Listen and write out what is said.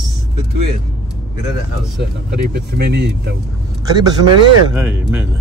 في التويل. قريب 80 تو. قريب 80؟ اي ماله.